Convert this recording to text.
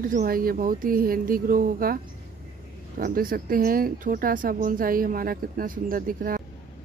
जो है ये बहुत ही हेल्दी ग्रो होगा। तो आप देख सकते हैं छोटा सा बोनसाई हमारा कितना सुंदर दिख रहा है।